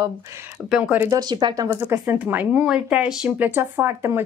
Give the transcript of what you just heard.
Pe un coridor și pe altul am văzut că sunt mai multe și îmi plăcea foarte mult.